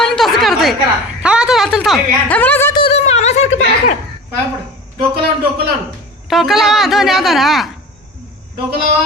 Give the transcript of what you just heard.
तसं करतोय. थांब अतुल, अतुल थांब. हे मला जा तू तू मामासारखं पाय पड. पाय पड. डोकं लावून, डोकं लावून. टोकं लावा दोन्ही हातानं, हा. डोकं लावा.